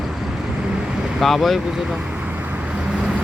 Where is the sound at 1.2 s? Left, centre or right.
Centre.